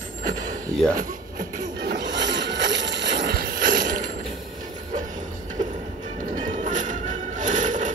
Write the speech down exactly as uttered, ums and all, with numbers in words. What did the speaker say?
Yeah.